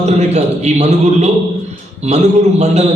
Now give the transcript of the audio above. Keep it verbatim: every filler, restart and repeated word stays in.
మాత్రమే కాదు, ఈ మణుగూరులో మణుగూరు మండల.